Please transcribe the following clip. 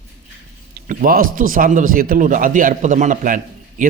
வாஸ்து சார்ந்த விஷயத்தில் ஒரு அதி அற்புதமான பிளான்.